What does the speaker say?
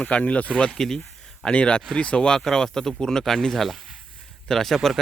काढणीला सुरुवात केली आणि रात्री 11:15 वाजता तो पूर्ण काढणी झाला. तर अशा प्रकारे.